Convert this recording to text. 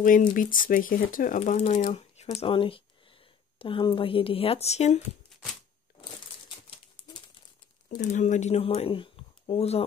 Beads welche hätte, aber naja, ich weiß auch nicht. Da haben wir hier die Herzchen. Dann haben wir die nochmal in rosa.